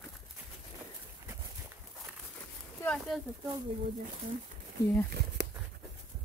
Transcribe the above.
See, like there's the field we were just in. Yeah.